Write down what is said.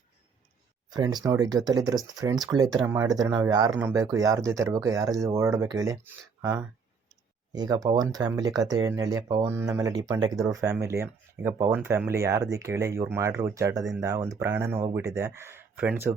Friends ನೋಡಿ, ಜೊತೆಲಿದ್ದರೆ ಫ್ರೆಂಡ್ಸ್ಗಳೇ ಈ ಥರ ಮಾಡಿದರೆ ನಾವು ಯಾರು ನಂಬಬೇಕು, ಯಾರ ಜೊತೆ ಇರಬೇಕು, ಯಾರ ಜೊತೆ ಓಡಾಡಬೇಕು ಹೇಳಿ? ಹಾಂ, ಈಗ ಪವನ್ ಫ್ಯಾಮಿಲಿ ಕತೆ ಏನು ಹೇಳಿ? ಪವನ್ನ ಮೇಲೆ ಡಿಪೆಂಡ್ ಆಗಿದ್ರು ಅವ್ರ ಫ್ಯಾಮಿಲಿ. ಈಗ ಪವನ್ ಫ್ಯಾಮಿಲಿ ಯಾರ ದಿಕ್ಕು ಹೇಳಿ? ಇವ್ರು ಮಾಡಿರೋ ಹುಚ್ಚಾಟದಿಂದ ಒಂದು ಪ್ರಾಣನೂ ಹೋಗ್ಬಿಟ್ಟಿದೆ ಫ್ರೆಂಡ್ಸು.